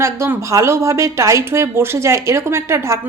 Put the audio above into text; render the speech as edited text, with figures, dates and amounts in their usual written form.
একদম ভালোভাবে টাইট হয়ে বসে যায় এরকম একটা ঢাকনা।